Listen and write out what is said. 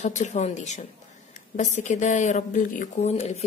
تحطي ال foundation. بس كده. يا رب يكون الفيديو.